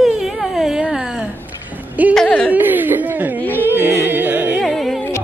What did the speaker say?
Yeah.